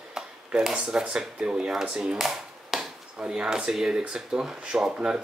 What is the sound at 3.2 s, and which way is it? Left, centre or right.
Speech, centre.